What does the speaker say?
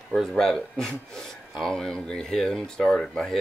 Where's the rabbit? I don't even gonna get him started. My head.